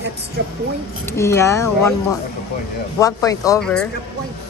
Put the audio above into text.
Extra point. Yeah, one more. Extra point, yeah. 1 point over. Extra point.